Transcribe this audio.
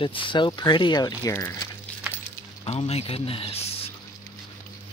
It's so pretty out here. Oh my goodness.